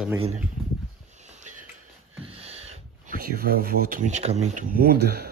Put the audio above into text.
Também, né? Porque vai e volta, o medicamento muda.